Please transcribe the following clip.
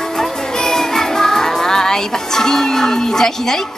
はい、バッチリ。じゃあ左。